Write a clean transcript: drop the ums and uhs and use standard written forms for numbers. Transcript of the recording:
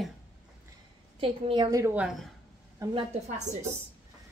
Take me a little while. I'm not the fastest.